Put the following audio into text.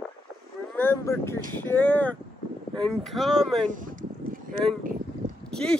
Remember to share and comment and.